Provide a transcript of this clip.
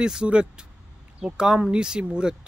सूरत, वो कामनी सी मूरत।